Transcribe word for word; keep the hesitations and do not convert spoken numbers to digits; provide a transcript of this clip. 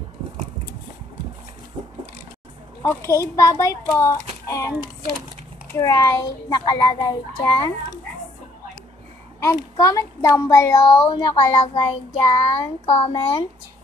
Okay, bye-bye po. And subscribe nakalagay dyan. And comment down below nakalagay dyan. Comment.